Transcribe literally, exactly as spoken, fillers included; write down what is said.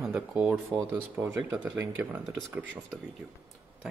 And the code for this project at the link given in the description of the video. Thank